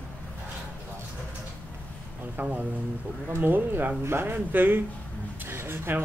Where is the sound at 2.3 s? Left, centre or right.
Right.